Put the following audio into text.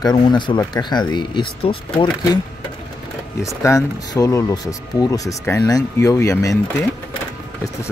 Sacaron una sola caja de estos porque están solo los puros Skyline y obviamente estos.